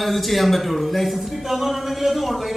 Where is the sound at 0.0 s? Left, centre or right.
Centre.